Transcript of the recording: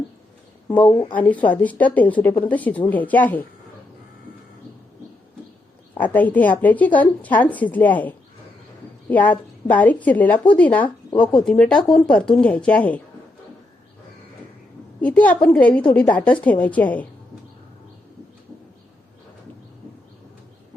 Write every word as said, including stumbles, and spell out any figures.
मऊ आणि स्वादिष्ट तेल सुटेपर्यंत शिजवून घ्यायचे आहे. आता इथे आपले चिकन छान शिजले आहे. यात बारीक चिरलेला पुदिना व कोथिंबीर टाकून परतून घ्यायचे आहे. इथे आपण ग्रेव्ही थोडी दाटच ठेवायची आहे.